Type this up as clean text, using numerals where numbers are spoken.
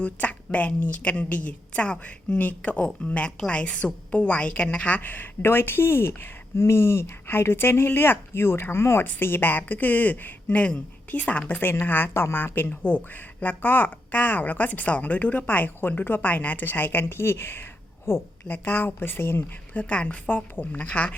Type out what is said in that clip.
รู้จักแบรนด์นี้กันดีเจ้า Nigao Max Light Super White กันนะคะ โดยที่มีไฮโดรเจนให้เลือกอยู่ทั้งหมด 4 แบบก็คือ 1 ที่ 3%นะคะ ต่อมาเป็น 6 แล้วก็ 9 แล้วก็ 12 โดยทั่วๆไปคนทั่วๆไปนะจะใช้กันที่ 6 และ 9%เพื่อการฟอกผมนะคะ